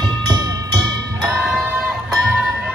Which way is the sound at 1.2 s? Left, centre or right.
Centre.